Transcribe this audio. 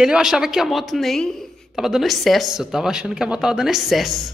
Eu achava que a moto nem tava dando excesso. Eu tava achando que a moto tava dando excesso.